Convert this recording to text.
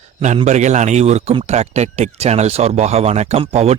நண்பர்கள் அனைவருக்கும் tractor tech channel சார்பாக வணக்கம். பவர்